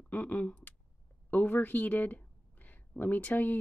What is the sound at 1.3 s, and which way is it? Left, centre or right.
Speech, left.